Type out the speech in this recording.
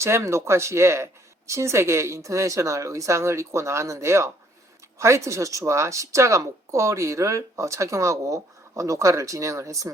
잼 녹화 시에 신세계 인터내셔널 의상을 입고 나왔는데요. 화이트 셔츠와 십자가 목걸이를 착용하고 녹화를 진행을 했습니다.